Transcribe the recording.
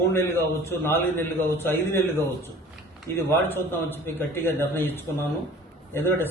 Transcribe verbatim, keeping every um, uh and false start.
మూడు నెలలు కావచ్చు, నాలుగు నెలలు కావచ్చు, ఐదు నెలలు కావచ్చు, ఇది వాడి చూద్దామని చెప్పి గట్టిగా నిర్ణయించుకున్నాను. ఎందుకంటే.